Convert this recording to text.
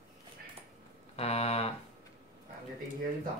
อ่า จะตีทีละ12